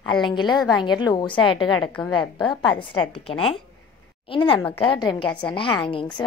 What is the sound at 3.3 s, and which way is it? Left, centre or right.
A woman's voice, left.